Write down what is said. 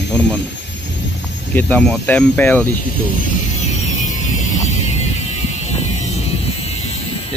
Teman-teman. Kita mau tempel di situ.